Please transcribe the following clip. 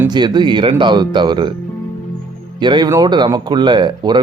அஞ்சியது இரண்டாவது தவறு. இறைவனோடு நமக்குள்ள உறவு.